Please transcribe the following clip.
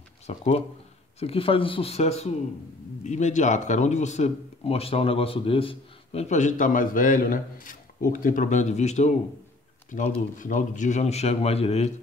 Sacou? Isso aqui faz um sucesso imediato, cara. Onde você mostrar um negócio desse, principalmente pra gente tá mais velho, né? Ou que tem problema de vista, eu, final do dia eu já não enxergo mais direito.